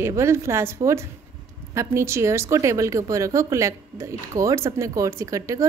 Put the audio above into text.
Table. Class fourth, अपनी chairs को table के ऊपर रखो। Collect it coats, अपने कोट्स इकट्ठे करो।